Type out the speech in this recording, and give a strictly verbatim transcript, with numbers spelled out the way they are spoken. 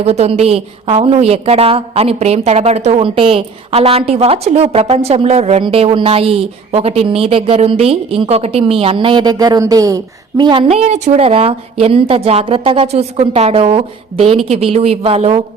అడుగుతుంది. అవును, ఎక్కడా అని ప్రేమ్ తడబడుతూ ఉంటే, అలాంటి వాచ్లు ప్రపంచంలో రెండే ఉన్నాయి. ఒకటి నీ దగ్గరుంది, ఇంకొకటి మీ అన్నయ్య దగ్గరుంది. మీ అన్నయ్యని చూడరా, ఎంత జాగ్రత్తగా చూసుకుంటాడో, దేనికి విలువ ఇవ్వాలో.